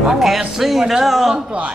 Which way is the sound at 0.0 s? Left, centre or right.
Centre.